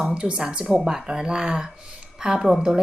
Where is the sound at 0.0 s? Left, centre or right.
Right.